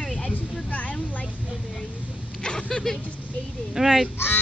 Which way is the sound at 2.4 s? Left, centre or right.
Left.